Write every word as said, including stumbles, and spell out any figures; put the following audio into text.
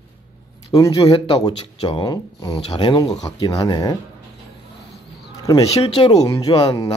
음주했다고 측정. 어, 잘 해놓은 것 같긴 하네. 그러면 실제로 음주한